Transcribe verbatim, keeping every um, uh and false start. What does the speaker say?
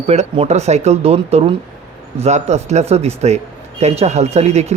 Moped motorcycle दोन तरुण जात असल्याचं दिसतंय. त्यांच्या हालचाली देखील.